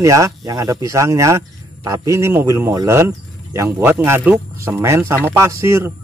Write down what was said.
Ya, yang ada pisangnya. Tapi ini mobil molen yang buat ngaduk semen sama pasir.